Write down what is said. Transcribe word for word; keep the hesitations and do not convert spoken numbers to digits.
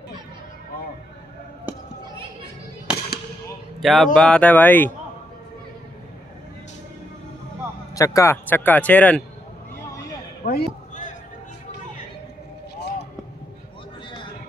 क्या बात है भाई, छक्का छक्का, छह रन।